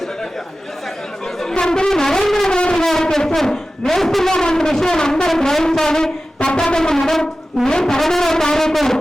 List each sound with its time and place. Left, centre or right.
1.4 s music: centre
2.5 s a sound: centre
2.8 s speech: centre
5.3 s music: centre